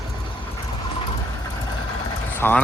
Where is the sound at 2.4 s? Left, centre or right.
Centre.